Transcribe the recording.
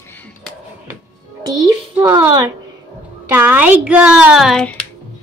T for tiger.